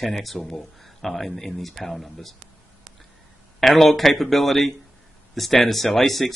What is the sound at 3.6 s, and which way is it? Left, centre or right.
Speech, centre.